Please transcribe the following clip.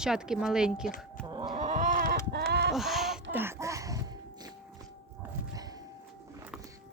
Курчатки маленьких. Ой, так.